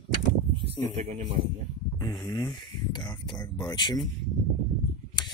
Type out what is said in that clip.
Wszystkie tego nie mają, nie? Угу. Так, бачимо.